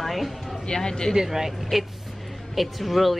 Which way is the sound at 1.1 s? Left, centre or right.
Centre.